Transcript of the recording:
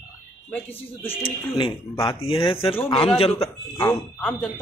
मैं किसी से दुश्मनी क्यों? नहीं, बात यह है सर, आम जनता।